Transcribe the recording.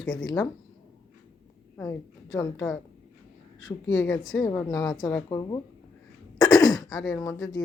ঢেকে দিলাম। জলটা শুকিয়ে গেছে, এবার নাড়াচাড়া করব। আর এর মধ্যে দিয়ে।